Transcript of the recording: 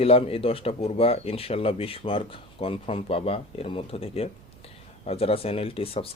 দিলাম, এই 10টা পড়বা, ইনশাল্লাহ 20 মার্ক কনফার্ম পাবা এর মধ্য থেকে। আর যারা চ্যানেলটি সাবস্ক্রাইব